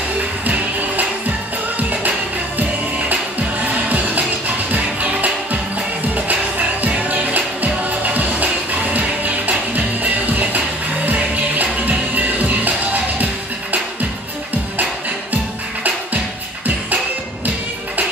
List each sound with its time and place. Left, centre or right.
0.5 s music: right
3.6 s music: right
15.3 s music: right